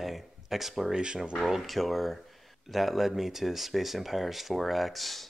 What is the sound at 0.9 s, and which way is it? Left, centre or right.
Speech, centre.